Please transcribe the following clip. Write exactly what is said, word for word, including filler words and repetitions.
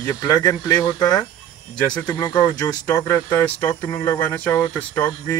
ये plug and play होता है। जैसे तुम लोग का जो स्टॉक रहता है, स्टॉक तुम लोग लगवाना चाहो तो स्टॉक भी।